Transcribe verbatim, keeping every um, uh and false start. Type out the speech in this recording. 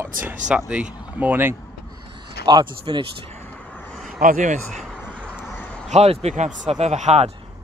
Saturday morning. I've just finished. I've doing this hardest big camps I've ever had.